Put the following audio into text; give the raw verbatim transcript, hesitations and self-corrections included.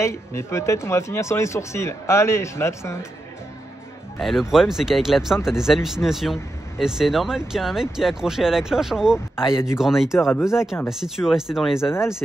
Mais peut-être on va finir sur les sourcils. Allez, je m'absinthe. Eh, le problème, c'est qu'avec l'absinthe, t'as des hallucinations. Et c'est normal qu'il y ait un mec qui est accroché à la cloche en haut. Ah, il y a du grand nighter à Bezac, hein. Bah, si tu veux rester dans les annales, c'est